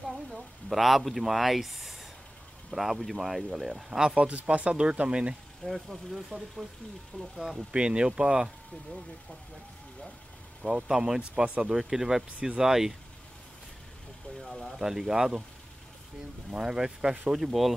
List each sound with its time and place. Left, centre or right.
0.0 s speech: centre
4.3 s speech: right
5.7 s speech: centre
7.7 s speech: centre
10.9 s speech: centre
11.7 s speech: centre
14.4 s speech: centre
14.8 s speech: centre
16.4 s speech: centre